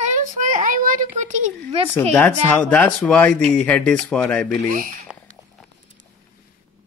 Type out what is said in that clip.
I want to put these rib So that's why the head is for, I believe.